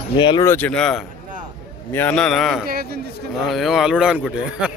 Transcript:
మీ అల్లుడు వచ్చిండా? మీ అన్నానా? ఏమో అల్లుడా అనుకుంటే.